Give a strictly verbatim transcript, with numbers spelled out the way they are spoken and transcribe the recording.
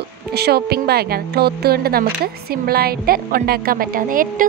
Shopping ബാഗാണ്. Cloth കൊണ്ട് നമുക്ക് സിമ്പിളായിട്ട് ഉണ്ടാക്കാൻ പറ്റാവുന്ന ഏറ്റവും